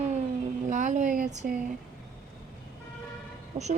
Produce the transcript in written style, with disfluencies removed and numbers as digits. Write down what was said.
লাল হয়ে গেছে। ওষুধ।